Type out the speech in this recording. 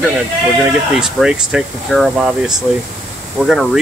We're gonna get these brakes taken care of, obviously. We're gonna